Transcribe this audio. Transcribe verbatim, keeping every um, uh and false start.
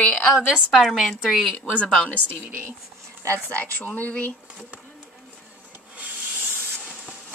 Oh, this Spider-Man three was a bonus D V D. That's the actual movie.